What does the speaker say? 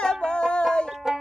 ভাই।